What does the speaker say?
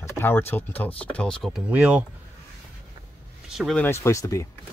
Has power tilt and telescoping wheel. Just a really nice place to be.